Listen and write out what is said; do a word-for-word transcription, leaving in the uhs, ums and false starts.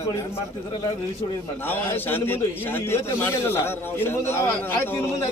ಇದು ಮಾಡ್ತಿದ್ರಲ್ಲ, ನಿಲ್ಲಿಸಿ ಇದು ಮಾಡ್ತಾರೆ. ಆಯ್ತು, ಇನ್ನು ಮುಂದೆ ಈ- ಇವತ್ತೇ ಮುಗಿಯಲ್ಲ. ಇನ್ನು ಮುಂದೆ ನಾವು ಆಯ್ತು, ಇನ್ನು ಮುಂದೆ.